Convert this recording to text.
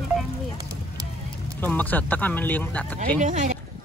អាំងវា ខ្ញុំមកសទឹកអត់មានលាងដាក់ទឹកចេញ។